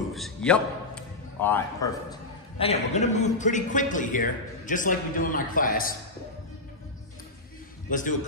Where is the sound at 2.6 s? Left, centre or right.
Centre.